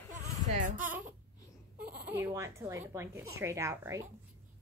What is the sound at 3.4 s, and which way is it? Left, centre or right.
Speech, centre.